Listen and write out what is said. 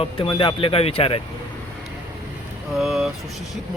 बाबतीमध्ये आपले काय विचार आहेत? सुशिक्षित.